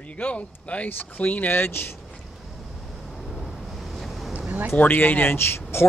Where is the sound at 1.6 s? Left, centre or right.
Left.